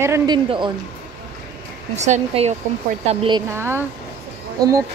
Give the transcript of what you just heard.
Meron din doon. Kung saan kayo komportable na umupo.